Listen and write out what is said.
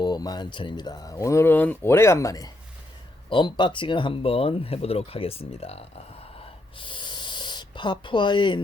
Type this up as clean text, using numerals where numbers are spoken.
만천입니다. 오늘은 오래간만에 언박싱을 한번 해보도록 하겠습니다. 파푸아에